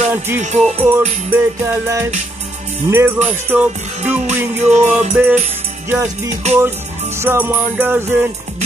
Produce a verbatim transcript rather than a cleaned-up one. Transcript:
Guarantee for all better life. Never stop doing your best just because someone doesn't.